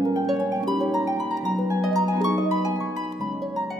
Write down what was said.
(no speech)